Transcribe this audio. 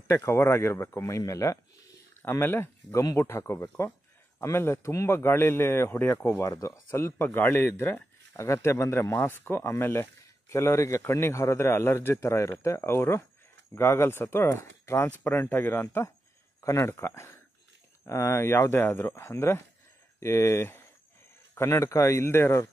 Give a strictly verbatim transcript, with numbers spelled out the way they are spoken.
ಬಟ್ಟೆ ಕವರ್ ಆಗಿರಬೇಕು ಮೈ ಮೇಲೆ. ಆಮೇಲೆ ಗಮ್ ಬೂಟ್ ಹಾಕೋಬೇಕು. ಆಮೇಲೆ ತುಂಬ ಗಾಳೀಲಿ ಹೊಡಿಯೋಕೆ ಹೋಗಬಾರ್ದು. ಸ್ವಲ್ಪ ಗಾಳಿ ಇದ್ದರೆ ಅಗತ್ಯ ಬಂದರೆ ಮಾಸ್ಕು. ಆಮೇಲೆ ಕೆಲವರಿಗೆ ಕಣ್ಣಿಗೆ ಹಾರಿದ್ರೆ ಅಲರ್ಜಿ ಥರ ಇರುತ್ತೆ, ಅವರು ಗಾಗಲ್ಸ್ ಅಥವಾ ಟ್ರಾನ್ಸ್ಪರೆಂಟ್ ಆಗಿರೋಂಥ ಕನ್ನಡಕ ಯಾವುದೇ ಆದರೂ, ಅಂದರೆ ಈ ಕನ್ನಡಕ ಇಲ್ಲದೆ ಇರೋರು.